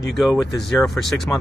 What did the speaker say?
You go with the 0 for 6 month.